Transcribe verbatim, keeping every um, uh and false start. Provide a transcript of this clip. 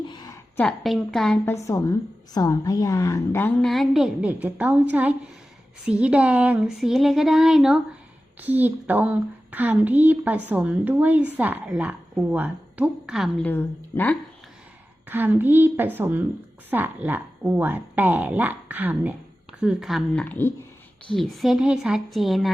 จะเป็นการผสมสองพยางค์ดังนั้นเด็กๆจะต้องใช้ สีแดง สีอะไรก็ได้เนาะ ขีดตรงคำที่ผสมด้วยสระอัวทุกคำเลยนะ คำที่ผสมสระอัวแต่ละคำเนี่ยคือคำไหน ขีดเส้นให้ชัดเจนนะ